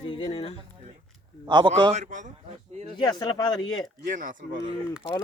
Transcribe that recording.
ఇదేనైనా. ఆ పక్క. ఇదే అసలు పాదాలు ఇయే. ఇయేనా అసలు పాదాలు?